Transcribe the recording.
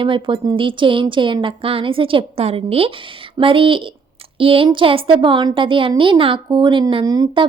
అయిపోతుంది, చేంజ్ చేయండి అక్క అనేసి చెప్తారండి. మరి ఏం చేస్తే బాగుంటుంది అని నాకు నిన్నంతా.